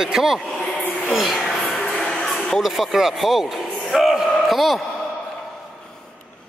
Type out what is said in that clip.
Come on. Hold the fucker up. Hold. Come on.